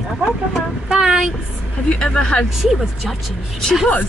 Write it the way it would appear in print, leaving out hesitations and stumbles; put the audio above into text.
Thanks. Have you ever had... She was judging you. She was.